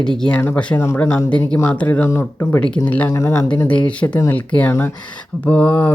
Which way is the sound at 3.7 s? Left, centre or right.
Centre.